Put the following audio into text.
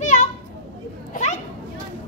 Siap. Baik.